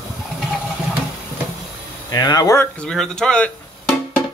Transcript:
And that worked because we heard the toilet.